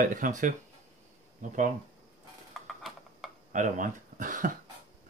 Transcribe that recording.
Like to come through? No problem. I don't mind.